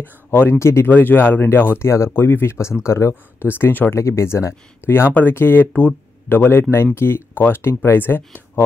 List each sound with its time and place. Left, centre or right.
0.3 s speech: left
3.4 s speech: left